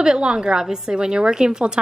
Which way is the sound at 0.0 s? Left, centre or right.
Right.